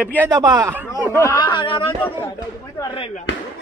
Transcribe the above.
Pierda paga. No, ganando tú. La regla.